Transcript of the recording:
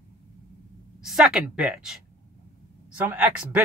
Second bitch. Some ex-bitch.